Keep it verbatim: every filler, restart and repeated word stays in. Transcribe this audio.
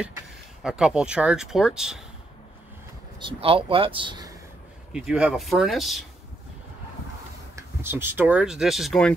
A couple charge ports, some outlets. You do have a furnace, some storage. This is going